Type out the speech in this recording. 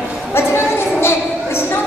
こちらのですね、後ろ。